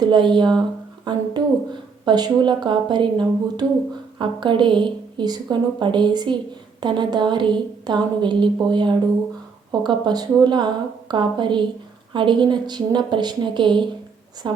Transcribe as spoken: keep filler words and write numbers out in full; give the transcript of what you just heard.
అంటూ పశువుల కాపరి నవ్వుతూ అక్కడే ఇసుకను పడేసి తన దారి తాను వెళ్ళిపోయాడు. ఒక పశువుల కాపరి అడిగిన చిన్న ప్రశ్నకే.